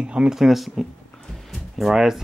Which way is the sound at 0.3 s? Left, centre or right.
Centre.